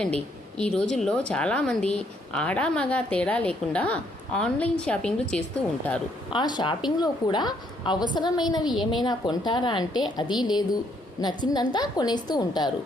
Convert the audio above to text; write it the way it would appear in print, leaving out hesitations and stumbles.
అండి, ఈ రోజుల్లో చాలామంది ఆడా మగ తేడా లేకుండా ఆన్లైన్ షాపింగ్లు చేస్తూ ఉంటారు. ఆ షాపింగ్లో కూడా అవసరమైనవి ఏమైనా కొంటారా అంటే అది లేదు, నచ్చిందంతా కొనేస్తూ ఉంటారు.